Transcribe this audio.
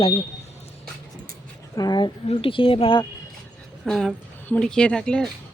লাগে। আর রুটি খেয়ে বা মুড়ি খেয়ে থাকলে।